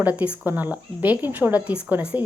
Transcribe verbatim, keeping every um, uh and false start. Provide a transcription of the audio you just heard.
తీసుకొనాల. Baking soda తీసుకొనేసి.